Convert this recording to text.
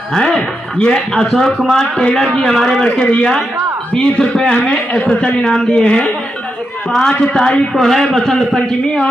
हैं। ये अशोक कुमार टेलर जी हमारे बड़के भैया 20 रुपए हमें स्पेशल इनाम दिए हैं। 5 तारीख को है बसंत पंचमी।